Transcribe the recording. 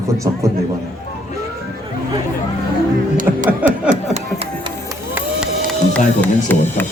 คนสองคนเลยบ่เนี่ย น้องชายผมยังโสดครับ